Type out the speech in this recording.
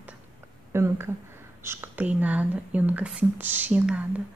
Eu nunca escutei nada, eu nunca senti nada.